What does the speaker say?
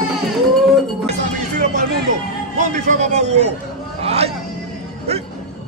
San Isidro para el mundo. Mondi fue papá Hugo. Ay.